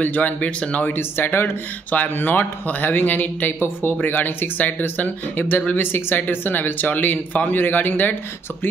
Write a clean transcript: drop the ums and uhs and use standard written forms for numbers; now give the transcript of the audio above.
Will join BITS, and now it is settled. So I am not having any type of hope regarding sixth iteration. If there will be sixth iteration, I will surely inform you regarding that. So please.